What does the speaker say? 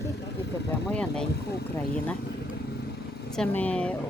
І тебе, моя ненька Україна. Це ми.